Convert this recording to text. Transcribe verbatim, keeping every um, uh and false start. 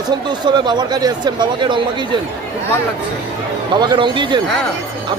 বসন্ত উৎসবে বাবার কাছে এসছেন, বাবাকে রং মাখিয়েছেন, খুব ভালো লাগছে। বাবাকে রং দিয়েছেন? হ্যাঁ।